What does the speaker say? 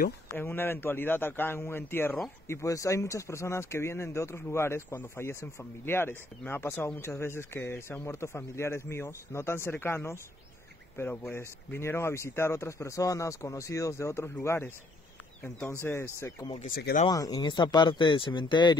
En una eventualidad acá en un entierro, y pues hay muchas personas que vienen de otros lugares cuando fallecen familiares. Me ha pasado muchas veces que se han muerto familiares míos, no tan cercanos, pero pues vinieron a visitar otras personas, conocidos de otros lugares. Entonces como que se quedaban en esta parte del cementerio.